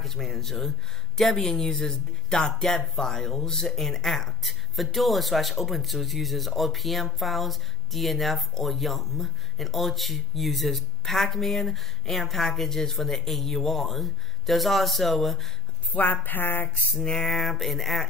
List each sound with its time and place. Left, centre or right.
0.0 s speech: centre
15.9 s a woman's voice: left
17.0 s speech: centre
17.3 s speech: centre